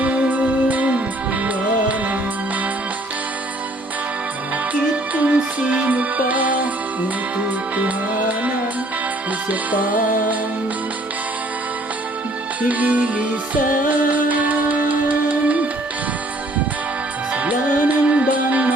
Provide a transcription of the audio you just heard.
Iwanan? Bakit kung sino pa ang tutuhanan ay siya pang nililisan? Kasalanan bang